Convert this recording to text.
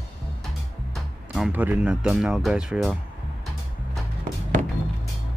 I'm putting a thumbnail, guys, for y'all.